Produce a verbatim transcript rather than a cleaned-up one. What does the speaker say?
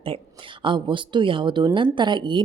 ಆ ವಸ್ತು ಯಾವುದು, ನಂತರ ಏನು.